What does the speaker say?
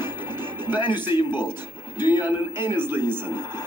Ben Hüseyin Bolt. Dünyanın en hızlı insanı.